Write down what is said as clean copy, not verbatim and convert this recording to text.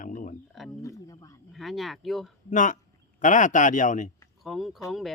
ล้วน อันหายากอยู่ เนาะกะลาตาเดียวนี่ ของแบบ